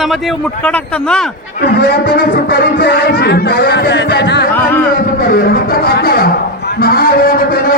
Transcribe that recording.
मध्ये मुटका टाकतात ना. उजव्या हाताने सुपारी चोळायची, डाव्या हाताने पाणी सुपारी, हातात हात लावा. महादेवाने.